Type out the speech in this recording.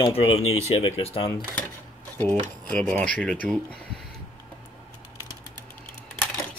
On peut revenir ici avec le stand pour rebrancher le tout.